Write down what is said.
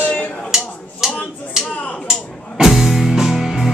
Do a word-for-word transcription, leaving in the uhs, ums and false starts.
Song's a song.